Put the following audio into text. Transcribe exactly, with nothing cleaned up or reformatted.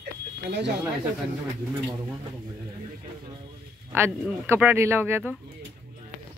Colour जाता है। ऐसा पहन के मैं जिम में मारूंगा ना तो मजा आएगा। आज कपड़ा ढीला हो गया तो।